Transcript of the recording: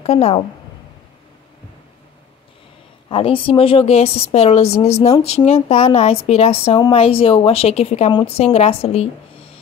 Canal. Ali em cima eu joguei essas pérolazinhas, não tinha, tá, na inspiração, mas eu achei que ia ficar muito sem graça ali.